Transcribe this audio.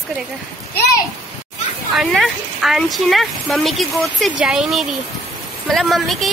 करेगा। और ना आंशी ना मम्मी की गोद से जा ही नहीं रही, मतलब मम्मी के।